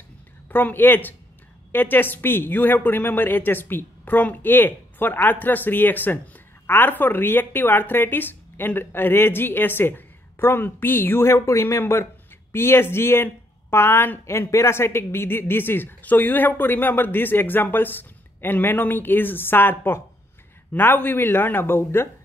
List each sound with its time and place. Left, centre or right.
0.5 s speech: left